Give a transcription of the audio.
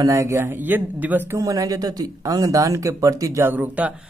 मनाया गया है। ये दिवस क्यों मनाया जाता है? तो अंगदान के प्रति जागरूकता।